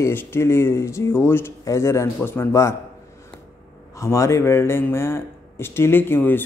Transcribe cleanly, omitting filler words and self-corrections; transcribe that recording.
Steel is used as a reinforcement bar. हमारी welding में steel ही क्यों यूज